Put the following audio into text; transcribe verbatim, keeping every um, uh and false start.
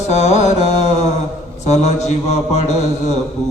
सारा, चला जीवा पाड जपू.